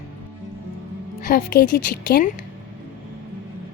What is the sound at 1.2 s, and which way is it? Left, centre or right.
A woman's voice, left.